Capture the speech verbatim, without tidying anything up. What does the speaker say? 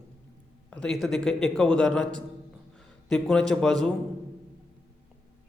आता इथं देखील एका उदाहरणात त्रिकोणाच्या बाजू.